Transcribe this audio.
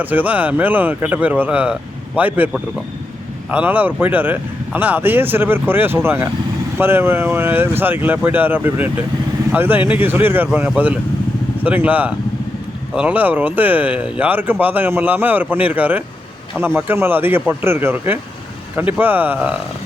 அரசுக்கு தான் மேலும் கெட்ட பேர் வர வாய்ப்பு ஏற்பட்டிருக்கும். அதனால் அவர் போயிட்டார். ஆனால் அதையே சில பேர் குறையாக சொல்கிறாங்க, மாதிரி விசாரிக்கல போயிட்டார் அப்படி இப்படின்ட்டு. அதுதான் இன்றைக்கி சொல்லியிருக்காரு பாருங்க பதில், சரிங்களா? அதனால் அவர் வந்து யாருக்கும் பாதகம் இல்லாமல் அவர் பண்ணியிருக்காரு. ஆனால் மக்கள் மேலே அதிக பற்று இருக்குது அவருக்கு. கண்டிப்பாக.